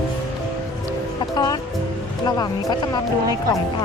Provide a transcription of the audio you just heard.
แล้วก็ ระหว่างนี้ก็จะมาดูในกล่องต่อ